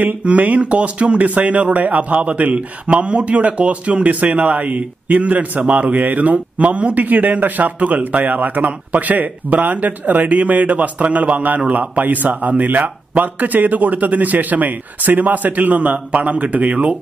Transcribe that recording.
Main costume ഡിസൈനറുടെ അഭാവത്തിൽ മമ്മൂട്ടിയുടെ costume ഡിസൈനറായി Indrans മാറുകയായിരുന്നു. മമ്മൂട്ടിക്ക് ഇടേണ്ട ഷർട്ടുകൾ തയ്യാറാക്കണം. പക്ഷേ ബ്രാൻഡഡ് റെഡിമെയ്ഡ് വസ്ത്രങ്ങൾ വാങ്ങാനുള്ള പൈസ അന്നില്ല. വർക്ക് ചെയ്തു കൊടുത്തതിന് ശേഷമേ സിനിമാ സെറ്റിൽ നിന്ന് പണം കിട്ടുകയുള്ളൂ.